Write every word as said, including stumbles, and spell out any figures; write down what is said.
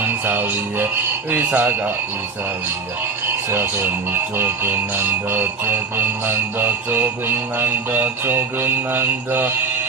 의사 위에, 의사가 의사 위에, 제 손이 조금만 더, 조금만 더, 조금만 더, 조금만 더.